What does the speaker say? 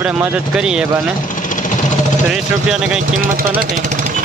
આપણે મદદ કરીએ બાને. 30 રૂપિયાની કંઈ કિંમત તો નથી.